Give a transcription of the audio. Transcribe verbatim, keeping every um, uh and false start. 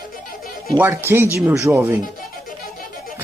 O arcade, meu jovem.